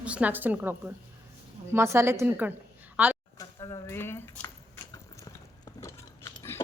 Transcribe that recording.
Snacks ತಿನ್ಕೊಂಡು ಹೋಗ್ಬಿಡು, ಮಸಾಲೆ ತಿನ್ಕೊಂಡು. ಕತ್ತಗವೆ.